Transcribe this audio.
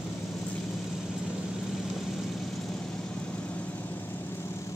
(no speech)